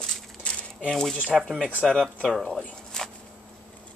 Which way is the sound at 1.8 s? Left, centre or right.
Centre.